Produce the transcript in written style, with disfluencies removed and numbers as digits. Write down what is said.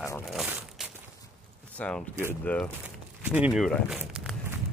I don't know. It sounds good though. You knew what I meant.